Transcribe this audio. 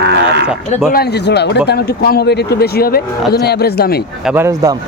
আচ্ছা। এটা জোড়া নিচে জোড়া, ওটার দাম একটু কম হবে, এটা একটু বেশি হবে, ওই জন্য অ্যাভারেজ দামে। এভারেজ দাম।